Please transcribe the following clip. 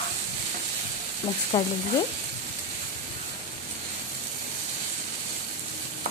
Mix कर लेंगे।